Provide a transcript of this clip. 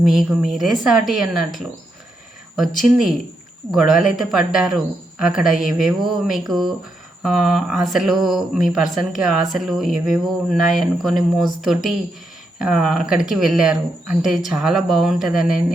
మీకు మీరే సాటి అన్నట్లు వచ్చింది. గొడవలైతే పడ్డారు. అక్కడ ఏవేవో మీకు ఆశలు, మీ పర్సన్కి ఆశలు ఏవేవో ఉన్నాయనుకొని మోజుతోటి అక్కడికి వెళ్ళారు. అంటే చాలా బాగుంటుందని.